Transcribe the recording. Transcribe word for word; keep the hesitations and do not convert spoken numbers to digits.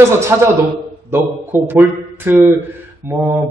찾아 넣, 넣고 볼트 뭐.